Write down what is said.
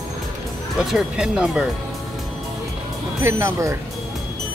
What's her PIN number? The PIN number.